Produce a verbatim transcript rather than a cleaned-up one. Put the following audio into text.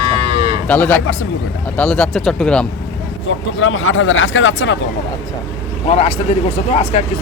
তাহলে যা- পার্সেন্ট গরু এটা। তাহলে যাচ্ছে চট্টগ্রাম। চট্টগ্রাম হাট হাজার। আজকে যাচ্ছে না তো ওনারা। আচ্ছা। ওনারা আসতে দেরি করছে তো আজকে কিছু।